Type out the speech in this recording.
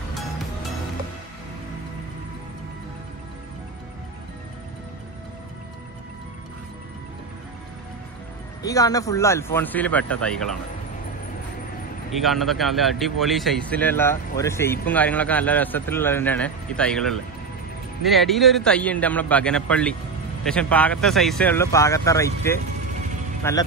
ഈ കാണുന്ന ഫുള്ള് അൽഫോൺസയിൽ പെട്ട തൈകളാണ്. ഈ കാണുന്നതൊക്കെ നല്ല അടിപൊളി സൈസിലുള്ള ഓരോ ഷേപ്പും കാര്യങ്ങളൊക്കെ നല്ല രസത്തിലുള്ള തന്നെയാണ് ഈ തൈകളുള്ളത്. ഇതിനിടയിലൊരു തൈ ഉണ്ട് നമ്മളെ ബഗനപ്പള്ളി. അത്യാവശ്യം പാകത്തെ സൈസേ ഉള്ളൂ, പാകത്തെ റേറ്റ്, നല്ല.